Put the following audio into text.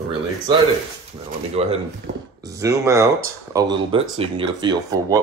Really exciting. Now let me go ahead and zoom out a little bit so you can get a feel for what